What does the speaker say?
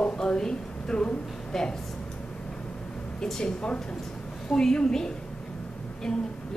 Early through depth. It's important who you meet in.